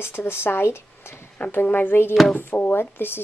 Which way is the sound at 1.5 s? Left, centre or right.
Left.